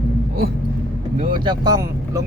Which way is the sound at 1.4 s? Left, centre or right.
Centre.